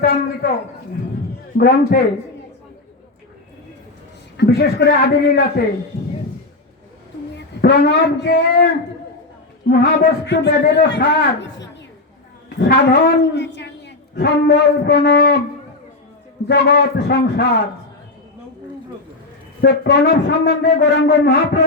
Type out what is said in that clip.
গীতামৃত গ্রন্থে, বিশেষ করে আদিলীলাতে, প্রণব যে মহাবস্তু বেদের সার, সাধন সম্বল প্রণব জগৎ সংসার। তো প্রণব সম্বন্ধে গৌরাঙ্গ মহাপ্রভু।